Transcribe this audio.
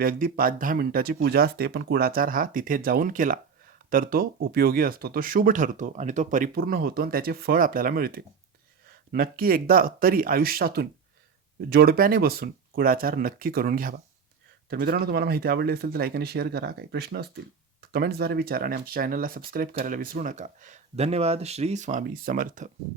अगदी 5-10 मिनिटाची पूजा असते, पण कुळाचार हा तिथे जाऊन केला तर तो उपयोगी असतो, तो शुभ ठरतो आणि तो परिपूर्ण होतो आणि त्याचे फळ आपल्याला मिळते. नक्की एकदा तरी आयुष्यातून जोडप्याने बसून कुळाचार नक्की करून घ्यावा. तर मित्रांनो, तुम्हाला माहिती आवडली असेल तर लाईक आणि शेअर करा. काही प्रश्न असतील तर कमेंट्सद्वारे विचारा आणि आमच्या चॅनलला सबस्क्राईब करायला विसरू नका. धन्यवाद. श्री स्वामी समर्थ.